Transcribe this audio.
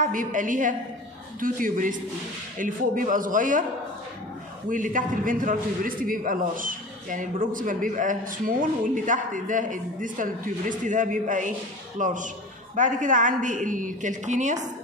بيبقى ليها two tuberosity، اللي فوق بيبقى صغير واللي تحت ال ventral tuberosity بيبقى large. يعني ال proximal بيبقى small واللي تحت ده ال distal tuberosity ده بيبقى إيه؟ large. بعد كده عندي ال calcaneus.